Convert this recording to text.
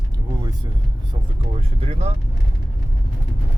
Вулицю Салтикова-Щедріна.